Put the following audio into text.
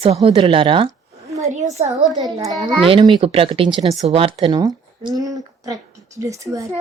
సహోదరులారా, మరియు సహోదరులారా, నేను మీకు ప్రకటించిన సువార్తను నేను మీకు ప్రకటించిన సువార్త.